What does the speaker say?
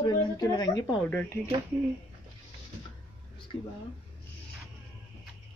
के लगाएंगे पाउडर, ठीक है। उसके बाद।